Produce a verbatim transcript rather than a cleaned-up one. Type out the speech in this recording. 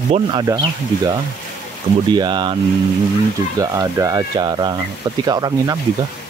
Bon ada juga. Kemudian juga ada acara ketika orang nginap juga.